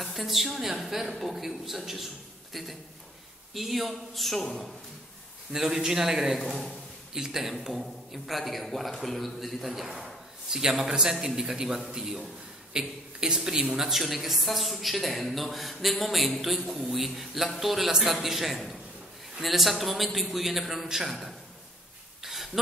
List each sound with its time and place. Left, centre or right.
0.0 s a woman's voice: centre
5.5 s a man's voice: centre
22.2 s a sound: centre